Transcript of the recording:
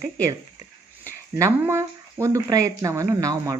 ಇರ್ತದೆ. ನಮ್ಮ ಒಂದು ಪ್ರಯತ್ನವನ್ನು ನಾವು.